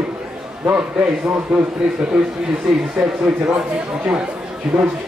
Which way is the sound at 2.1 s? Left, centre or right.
Centre.